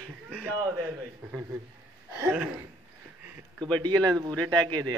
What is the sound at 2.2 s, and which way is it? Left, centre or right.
Speech, centre.